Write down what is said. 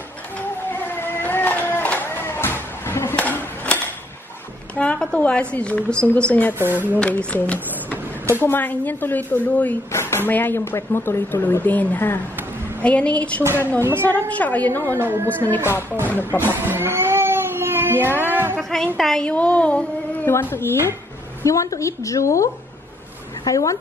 Nakakatuwa si Ju. Gustong-gusto niya to, yung raisin. Pag kumain yan, tuloy-tuloy. Mamaya yung puwet mo tuloy-tuloy din, ha? Ayan na yung itsura nun. Masarap siya. Ayan ang naubos na ni Papa. Oh, nagpapak na. Yeah, kakain tayo. You want to eat? You want to eat, Ju? I want